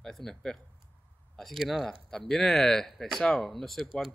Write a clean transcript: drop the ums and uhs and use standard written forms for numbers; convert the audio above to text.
Parece un espejo. Así que nada, también es pesado, no sé cuánto.